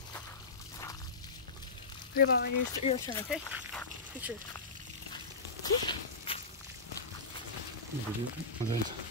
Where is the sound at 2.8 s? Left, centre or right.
Centre.